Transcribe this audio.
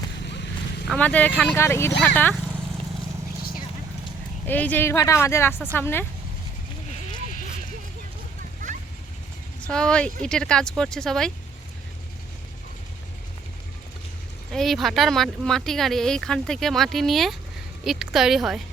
আমাদের এখানকার ইট ভাটা, এই যে ইট ভাটা আমাদের রাস্তার সামনে, সবাই ইটের কাজ করছে সবাই। এই ভাটার মাটি গাড়ি, এইখান থেকে মাটি নিয়ে ইট তৈরি হয়।